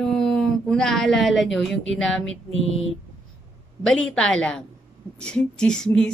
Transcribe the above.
Kung naaalala nyo, yung ginamit ni Balita lang, chismis.